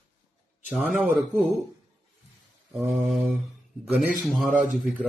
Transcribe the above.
చాలా వరకు గణేష్ మహారాజ్ విగ్రహం.